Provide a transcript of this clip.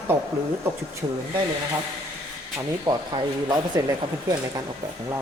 ตกหรือตกฉุกเฉินได้เลยนะครับ อันนี้ปลอดภัย 100%เลยครับเพื่อนๆในการออกแบบของเรา